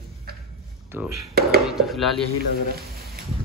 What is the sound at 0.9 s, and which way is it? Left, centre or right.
Speech, centre.